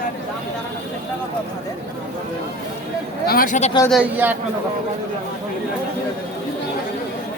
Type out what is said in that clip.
আমার সাথে একটা ইয়া একটা লোক।